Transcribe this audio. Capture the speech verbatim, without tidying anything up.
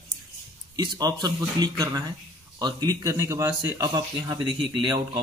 इस ऑप्शन पर क्लिक करना है और क्लिक करने के बाद से अब आपको यहाँ पे देखिए एक लेआउट का।